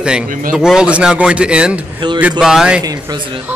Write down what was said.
Thing. The world is now going to end. Hillary Goodbye. Clinton became president.